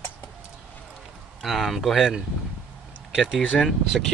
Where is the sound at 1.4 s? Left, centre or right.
Centre.